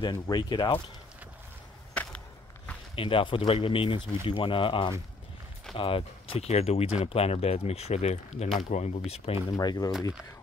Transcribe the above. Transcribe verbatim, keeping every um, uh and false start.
Then rake it out. And uh, for the regular maintenance, we do wanna um, uh, take care of the weeds in the planter beds, make sure they're, they're not growing. We'll be spraying them regularly.